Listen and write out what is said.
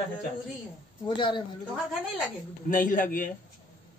जरूरी है। वो जा रहे हैं भालू। तुम्हारे घर नहीं लगे? नहीं लगे।